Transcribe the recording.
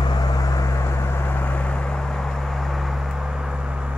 (no speech)